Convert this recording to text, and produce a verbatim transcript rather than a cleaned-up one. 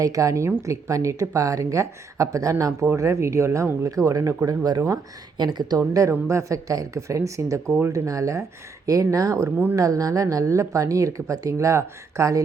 ஐக்கானையும் கிளிக் பண்ணிவிட்டு பாருங்கள். அப்போ தான் நான் போடுற வீடியோலாம் உங்களுக்கு உடனுக்குடன் வரும். எனக்கு தொண்டை ரொம்ப அஃபெக்ட் ஆகிருக்கு ஃப்ரெண்ட்ஸ் இந்த கோல்டுனால. ஏன்னா ஒரு மூணு நாலு நாளாக நல்ல பனி இருக்குது பார்த்தீங்களா, காலையில்.